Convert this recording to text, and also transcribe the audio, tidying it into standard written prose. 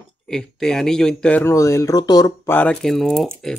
este anillo interno del rotor para que no